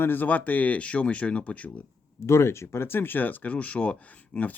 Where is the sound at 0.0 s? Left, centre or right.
Left.